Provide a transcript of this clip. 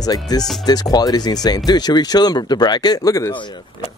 This quality is insane. Dude, should we show them the bracket? Look at this. Oh, yeah, yeah.